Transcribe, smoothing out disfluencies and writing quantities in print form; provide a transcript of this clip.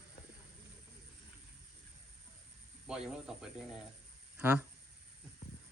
บอกยังว่าต้องเปิดเพลงแน่ ฮะ